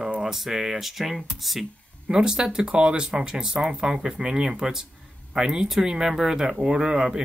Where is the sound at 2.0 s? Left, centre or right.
Centre.